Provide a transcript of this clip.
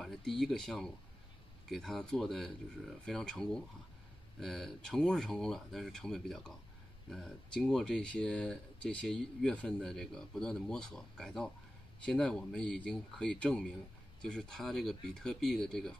把这第一个项目给它做的就是非常成功哈，成功是成功了，但是成本比较高。经过这些月份的这个不断的摸索改造，现在我们已经可以证明，就是它这个比特币的这个。